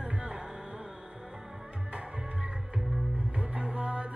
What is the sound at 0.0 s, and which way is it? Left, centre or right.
Music, right.